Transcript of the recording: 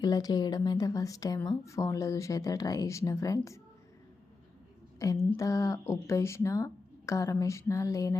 ఇలా చేయడం అయితే ఫస్ట్ టైం ఫోన్లో చూసి అయితే ట్రై చేసిన ఫ్రెండ్స్. ఎంత ఉప్పు వేసినా కారం వేసినా లేని.